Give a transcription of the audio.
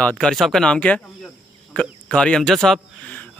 कारी साहब का नाम क्या है? कारी अमजद साहब।